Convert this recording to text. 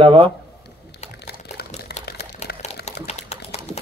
Brawa.